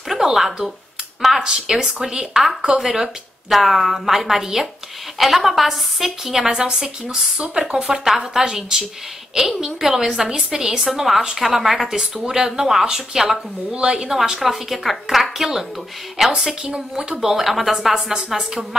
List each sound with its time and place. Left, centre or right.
0.1 s speech: centre
1.4 s a woman's voice: centre
7.3 s speech: right
7.6 s a woman's voice: centre
13.7 s speech: right
14.0 s a woman's voice: centre